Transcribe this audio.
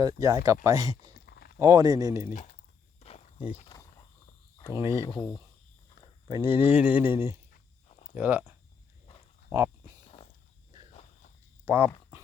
ย้ายกลับไป โอ้ นี่นี่นี่นี่ นี่ ตรงนี้ โอ้โห ไปนี่นี่นี่นี่นี่ เดี๋ยวละ ปั๊บ ปั๊บ